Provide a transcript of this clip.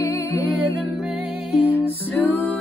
Hear them ring. Soon.